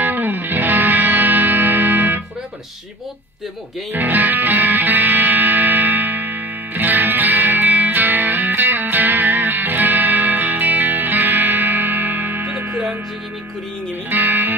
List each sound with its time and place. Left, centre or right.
0.0 s music: right
3.9 s music: right
14.1 s music: right